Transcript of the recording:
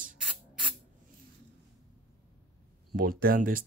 Voltean de esta.